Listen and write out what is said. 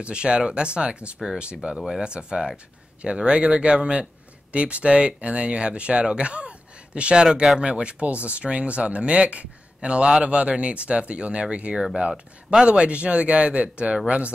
The shadow, that's not a conspiracy, by the way, that's a fact. You have the regular government, deep state, and then you have the shadow government. The shadow government, which pulls the strings on the MIC and a lot of other neat stuff that you'll never hear about. By the way, did you know the guy that runs